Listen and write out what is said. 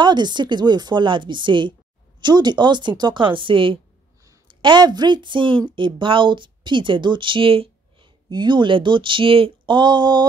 How the secret wey fall out be say Judy Austin talk am say everything about Pete Edochie, Yul Edochie, all.